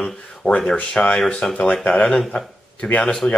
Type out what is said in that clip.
or they're shy or something like that. I don't, to be honest with you,